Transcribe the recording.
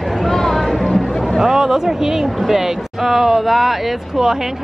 Oh, those are heating bags. Oh, that is cool.